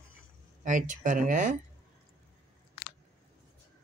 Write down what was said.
ஆயிடுச்சு பாருங்கள்.